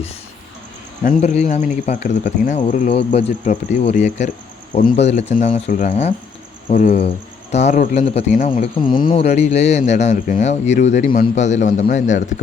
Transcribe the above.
நண்பர்களே, நாம் இன்றைக்கி பார்க்குறது பார்த்திங்கன்னா ஒரு low budget property. ஒரு ஏக்கர் 9 லட்சம் தாங்க சொல்கிறாங்க. ஒரு தார் ரோட்லேருந்து பார்த்தீங்கன்னா உங்களுக்கு 300 அடியிலேயே இந்த இடம் இருக்குங்க. 20 அடி மண் பாதையில் வந்தோம்னா இந்த இடத்துக்கு.